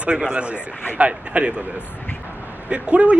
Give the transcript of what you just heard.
そういうことらしいです。はい、ありがとうございます。これは。